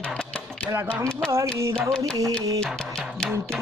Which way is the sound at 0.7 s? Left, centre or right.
Right.